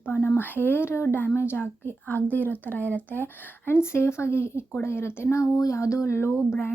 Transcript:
ನಮ್ಮ hair damage ಆಗದೆ ಇರೋ ಥರ ಇರುತ್ತೆ ಆ್ಯಂಡ್ ಸೇಫಾಗಿ ಕೂಡ ಇರುತ್ತೆ. ನಾವು ಯಾವುದೋ ಲೋ ಬ್ರ್ಯಾಂಡ್.